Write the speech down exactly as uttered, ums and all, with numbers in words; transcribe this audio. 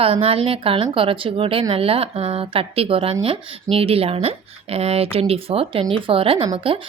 പതിനാലിനേക്കാളും കുറച്ചുകൂടെ നല്ല കട്ടി കുറഞ്ഞ നീഡിലാണ് twenty four. Twenty four നമുക്ക്.